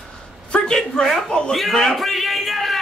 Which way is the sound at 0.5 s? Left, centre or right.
Left.